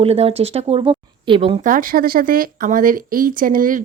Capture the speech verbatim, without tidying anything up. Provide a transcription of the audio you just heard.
বলে দেওয়ার চেষ্টা করব। এবং তার সাথে সাথে আমাদের এই চ্যানেলের।